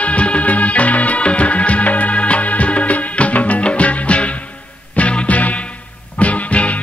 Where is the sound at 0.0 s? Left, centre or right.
Left.